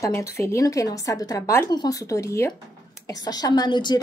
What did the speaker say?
Felino, quem não sabe, eu trabalho com consultoria. É só chamar no direct.